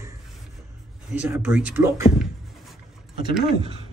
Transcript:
Is that a breech block? I don't know.